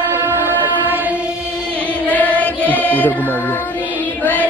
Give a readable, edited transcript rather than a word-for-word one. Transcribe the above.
उधर घुमाओ उधर।